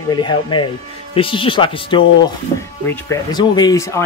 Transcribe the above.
Really help me. This is just like a storage bit. There's all these